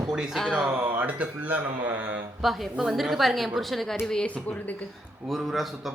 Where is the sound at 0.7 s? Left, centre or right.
Right.